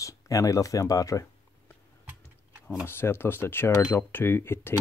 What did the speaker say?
any lithium battery. I'm going to set this to charge up to 18